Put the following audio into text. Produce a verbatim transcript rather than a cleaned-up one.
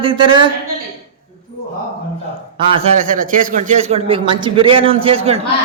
దిగుతారు? ఆ, సరే సరే, చేసుకోండి చేసుకోండి. మీకు మంచి బిర్యానీ ఉంది, చేసుకోండి.